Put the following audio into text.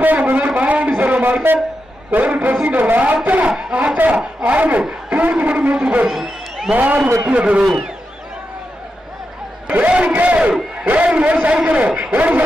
முதல் மாயாண்டி செல்வ மாடு ஒரு ட்ரெஸ்ஸிங் டேபிள். ஆச்சா ஆச்சா ஆறு தூக்கி போட்டு மூச்சு போச்சு. மாடு வெட்டி விட்டது. ஒரு சைக்கிள் ஒரு.